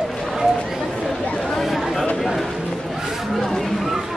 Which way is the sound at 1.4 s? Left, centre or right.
Centre.